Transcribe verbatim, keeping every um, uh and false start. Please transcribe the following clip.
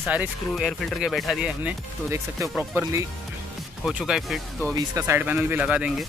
सारे screw air filter के बैठा दिए हमने, तो देख सकते हो प्रॉपरली हो चुका है फिट। तो अभी इसका साइड पैनल भी लगा देंगे।